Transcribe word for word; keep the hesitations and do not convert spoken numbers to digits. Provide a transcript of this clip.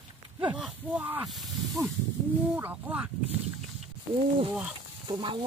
Wow, wow, đỏ quá. Ô, tôi mau.